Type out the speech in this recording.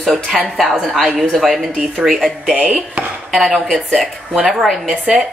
So 10,000 IUs of vitamin D3 a day, and I don't get sick. Whenever I miss it,